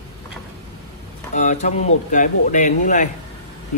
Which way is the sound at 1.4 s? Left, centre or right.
Left.